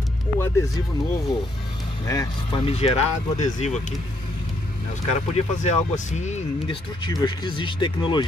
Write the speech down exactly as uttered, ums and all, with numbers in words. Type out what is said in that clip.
O adesivo novo, né? Esse famigerado adesivo aqui. Né? Os caras podiam fazer algo assim indestrutível. Acho que existe tecnologia.